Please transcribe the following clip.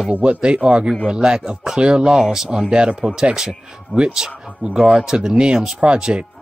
Over what they argue were lack of clear laws on data protection, which regard to the NIMS project.